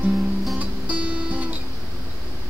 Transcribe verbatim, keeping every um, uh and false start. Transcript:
(no speech)